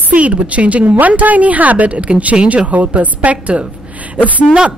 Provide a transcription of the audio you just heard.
Seed with changing one tiny habit, it can change your whole perspective. It's not